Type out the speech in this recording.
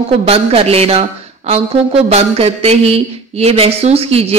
को बंद कर लेना। आंखों को बंद करते ही ये महसूस कीजिए।